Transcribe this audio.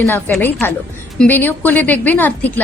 না ফেলাই ভালো। বিনিয়োগ করলে দেখবেন আর্থিক।